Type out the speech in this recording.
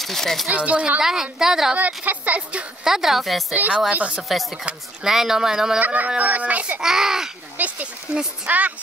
Richtig fest hauen. Wohin? Dahin? Da drauf. Aber fester als du. Da drauf. Feste. Hau einfach so fest du kannst. Nein, nochmal, nochmal, nochmal, nochmal, nochmal. Oh, Scheiße. Ah, richtig. Mist. Ah.